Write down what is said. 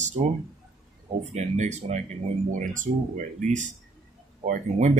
Store. Hopefully the next one I can win more than two, or at least, or I can win.